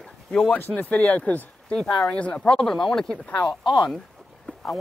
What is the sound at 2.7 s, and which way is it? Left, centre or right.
Speech, centre.